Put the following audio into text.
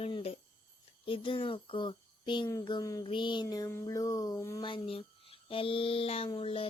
ഉണ്ട്. ഇത് നോക്കൂ, പിങ്കും ഗ്രീനും ബ്ലൂവും മഞ്ഞും എല്ലാമുള്ള.